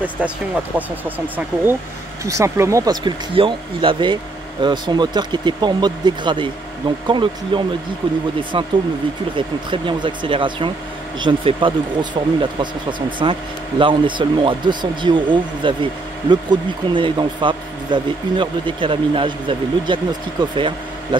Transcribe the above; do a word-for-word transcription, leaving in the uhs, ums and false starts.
Prestation à trois cent soixante-cinq euros, tout simplement parce que le client, il avait euh, son moteur qui n'était pas en mode dégradé. Donc quand le client me dit qu'au niveau des symptômes, le véhicule répond très bien aux accélérations, je ne fais pas de grosses formules à trois cent soixante-cinq. Là, on est seulement à deux cent dix euros. Vous avez le produit qu'on est dans le F A P, vous avez une heure de décalaminage, vous avez le diagnostic offert. La